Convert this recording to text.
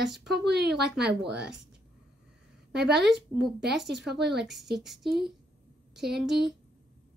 That's probably like my worst. My brother's best is probably like 60 candy.